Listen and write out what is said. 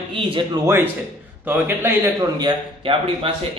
E જેટલું હોય છે. તો હવે કેટલા ઇલેક્ટ્રોન ગયા કે આપણી પાસે?